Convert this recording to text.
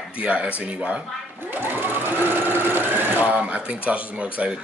Disney. I think Tasha's more excited.